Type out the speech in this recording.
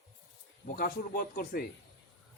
বকাসুর বধ করছে।